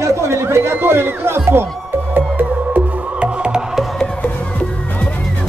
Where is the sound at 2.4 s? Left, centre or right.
Right; by 3.9 s centre.